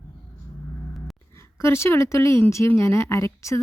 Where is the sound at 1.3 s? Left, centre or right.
Left.